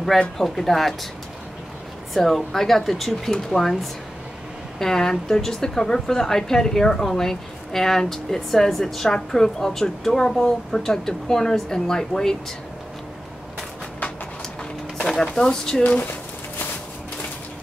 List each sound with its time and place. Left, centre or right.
0.4 s speech: centre
2.2 s a woman's voice: centre
15.1 s a woman's voice: centre